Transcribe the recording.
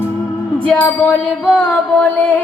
যা বলবো বলে।